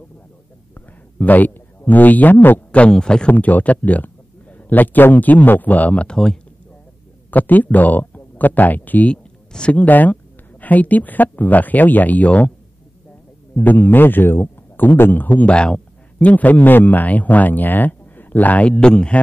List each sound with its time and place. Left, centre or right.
0.7 s a sound: left
2.9 s speech: centre
3.3 s a man's voice: left
7.2 s a man's voice: left
13.6 s a man's voice: left